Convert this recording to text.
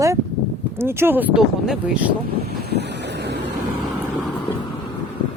Але нічого з того не вийшло.